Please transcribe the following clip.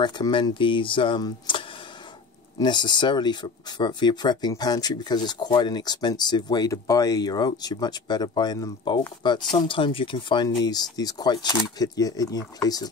Recommend these necessarily for your prepping pantry, because it's quite an expensive way to buy your oats. You're much better buying them bulk, but sometimes you can find these quite cheap at your places.